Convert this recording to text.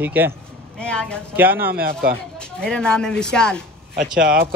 ठीक है। मैं आ गया। क्या नाम है आपका? मेरा नाम है विशाल। अच्छा, आपका?